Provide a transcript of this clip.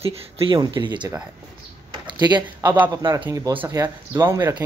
तो ये उनके लिए जगह है, ठीक है। अब आप अपना रखेंगे बहुत सा ख्याल, दुआओं में रखेंगे।